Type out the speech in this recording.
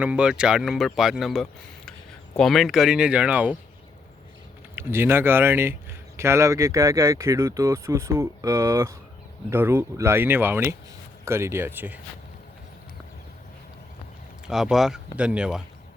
Number, 4 number, 5 number comment કરીને જણાવો, જેના કારણે ખ્યાલ આવે કે કયા કયા ખેડૂતો શું શું ધરું લાવીને વાવણી કરી રહ્યા છે. આભાર, ધન્યવાદ.